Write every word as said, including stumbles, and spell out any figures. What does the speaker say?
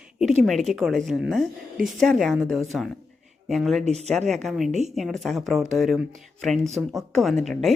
Idukki medical കോളേജിൽ നിന്ന് discharge ആകുന്ന ദിവസമാണ്. ഞങ്ങളെ ഡിസ്ചാർജ് ആക്കാൻ വേണ്ടി ഞങ്ങളുടെ സഹപ്രവർത്തകരും ഫ്രണ്ട്സും ഒക്കെ വന്നിട്ടുണ്ട്.